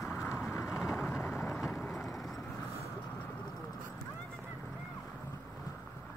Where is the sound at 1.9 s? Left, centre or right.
Centre.